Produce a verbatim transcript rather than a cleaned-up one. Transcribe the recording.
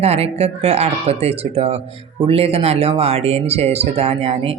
കറിക്കൊക്കെ അടുപ്പത്ത് വെച്ചിട്ടോ. ഉള്ളിയൊക്കെ നല്ലോണം വാടിയതിന് ശേഷം ഇതാ ഞാൻ.